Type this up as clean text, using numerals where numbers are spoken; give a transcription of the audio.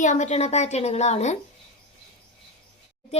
ചെയ്യാൻ പറ്റുന്ന പാറ്റേണുകളാണ്.